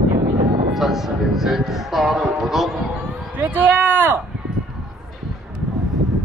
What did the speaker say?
暂时领先3垒无分。别这样。